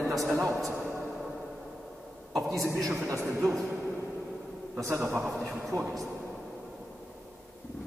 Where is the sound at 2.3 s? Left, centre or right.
Centre.